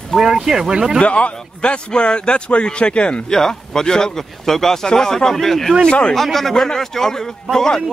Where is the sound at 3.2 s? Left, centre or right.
Centre.